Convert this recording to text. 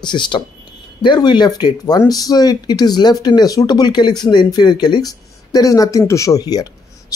System. There we left it. Once it is left in a suitable calyx in the inferior calyx, there is nothing to show here.